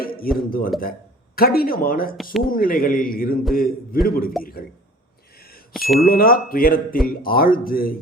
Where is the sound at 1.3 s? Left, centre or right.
Left.